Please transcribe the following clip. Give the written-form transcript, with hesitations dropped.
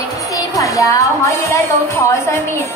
影師朋友可以咧到台上面。